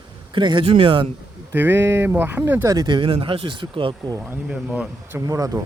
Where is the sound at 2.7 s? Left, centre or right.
Right.